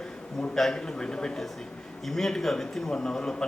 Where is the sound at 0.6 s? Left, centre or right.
Centre.